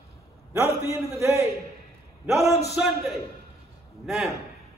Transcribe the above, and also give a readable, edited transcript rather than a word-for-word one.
Not at the end of the day. Not on Sunday. Now.